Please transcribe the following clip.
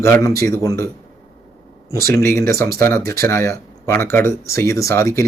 ഉദ്ഘാടനം ചെയ്തുകൊണ്ട് മുസ്ലിം ലീഗിന്റെ സംസ്ഥാന അധ്യക്ഷനായ പാണക്കാട് സയ്യിദ് സാദിഖ് അലി.